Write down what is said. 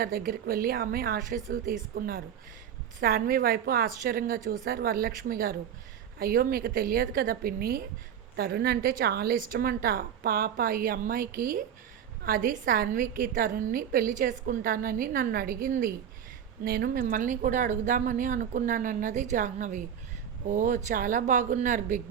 దగ్గరికి వెళ్ళి ఆమె ఆశీస్సులు తీసుకున్నారు. శాన్వి వైపు ఆశ్చర్యంగా చూశారు వరలక్ష్మి గారు. అయ్యో మీకు తెలియదు కదా పిన్ని, తరుణ్ అంటే చాలా ఇష్టమంట పాప ఈ అమ్మాయికి. అది శాన్వికి తరుణ్ని పెళ్లి చేసుకుంటానని నన్ను అడిగింది. నేను మిమ్మల్ని కూడా అడుగుదామని అనుకున్నానన్నది జాహ్నవి. ఓ చాలా బాగున్నారు బిగ్.